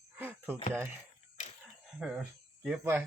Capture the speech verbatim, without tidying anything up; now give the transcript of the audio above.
ถูกใจ เก็บไว้